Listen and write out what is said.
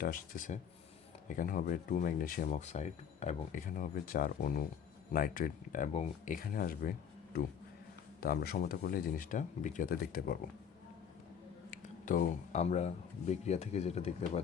আসতেছে, এখানে হবে 2 ম্যাগনেসিয়াম অক্সাইড এবং এখানে হবে 4 অণু নাইট্রেট এবং এখানে আসবে 2। তো আমরা সমতা করলে এই জিনিসটা বিক্রিয়াতে দেখতে পাবো। তো আমরা বিক্রিয়া থেকে যেটা দেখতে পাচ্ছি।